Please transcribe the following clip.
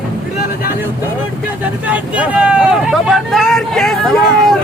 విడుదల చేయాలి ఉద్యోగ నోటిఫికేషన్ వెంటనే. ఖబర్దార్ కేసీఆర్.